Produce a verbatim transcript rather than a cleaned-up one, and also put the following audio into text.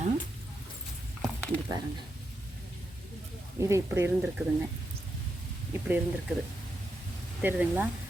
இங்கே பாருங்கள், இது இப்படி இருந்திருக்குதுங்க, இப்படி இருந்திருக்குது, தெரியுதுங்களா?